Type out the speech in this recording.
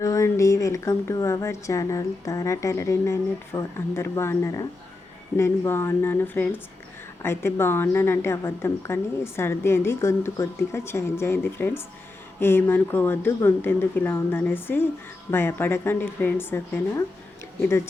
Hello అండి, welcome to our channel Tara tailoring 984. అందరు బాగున్నారా? నేను బాగున్నాను ఫ్రెండ్స్. అయితే బాగున్నానంటే అబద్ధం, కానీ సర్ది అయింది, గొంతు కొద్దిగా చేంజ్ అయింది ఫ్రెండ్స్. ఏమనుకోవద్దు, గొంతు ఎందుకు ఇలా ఉందనేసి భయపడకండి ఫ్రెండ్స్, ఓకేనా? ఇది.